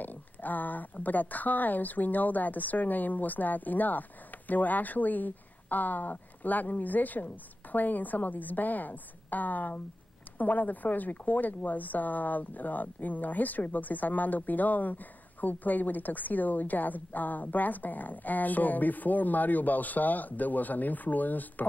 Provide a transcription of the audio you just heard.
But at times we know that the surname was not enough. There were actually Latin musicians playing in some of these bands. One of the first recorded was, in our history books, is Armando Piron, who played with the Tuxedo Jazz Brass Band. And so before Mario Bauzá, there was an influence.